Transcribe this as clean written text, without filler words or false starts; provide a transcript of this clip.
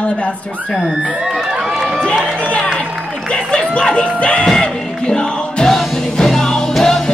Alabaster Stones. Dead in the eye, this is what he said! Get on up and get on up.